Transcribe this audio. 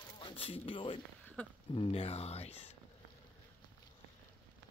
She's going. Nice.